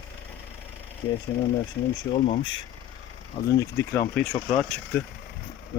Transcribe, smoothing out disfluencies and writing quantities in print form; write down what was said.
Gevşeme mevşeme bir şey olmamış. Az önceki dik rampayı çok rahat çıktı.